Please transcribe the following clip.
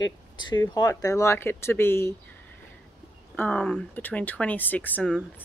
Get too hot. They like it to be between 26 and